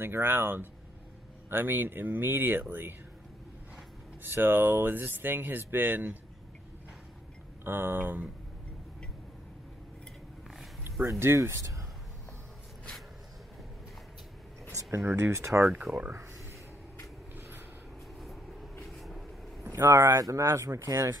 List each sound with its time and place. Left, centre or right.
0.0 s speech: right
4.2 s speech: right
7.6 s speech: right
11.3 s speech: right
14.9 s speech: right
15.3 s speech: right
15.9 s speech: centre
18.2 s vehicle: centre
19.7 s speech: right
20.2 s speech: right